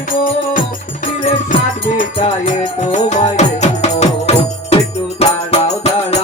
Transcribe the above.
দিলের স্বাদ মিটায়ে তোমায় দেখবো। একটু দাঁড়াও দাঁড়াও।